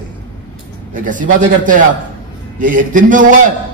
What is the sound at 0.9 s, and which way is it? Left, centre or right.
A man's voice, right.